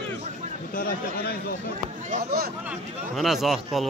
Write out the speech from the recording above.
Bu tarafga qarang, Zohid. Mana Zohid polvon.